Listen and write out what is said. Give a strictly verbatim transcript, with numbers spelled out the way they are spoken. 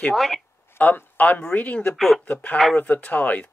You. Um, I'm reading the book, The Power of the Tithe.